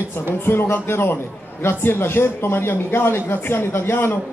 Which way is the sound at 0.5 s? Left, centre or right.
Left.